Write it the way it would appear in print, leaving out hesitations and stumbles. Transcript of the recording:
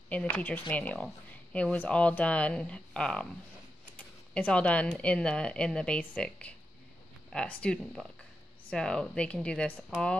In the teacher's manual. It was all done, it's all done in the basic student book. So they can do this all.